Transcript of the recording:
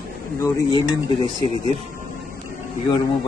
Nuri Yem'in bir eseridir. Yorumu.